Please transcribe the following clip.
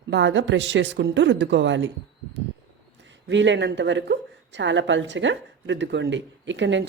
బాగా ప్రెస్ చేసుకుంటూ రుద్దుకోవాలి. వీలైనంత వరకు చాలా పల్చగా రుద్దుకోండి. ఇక్కడ నేను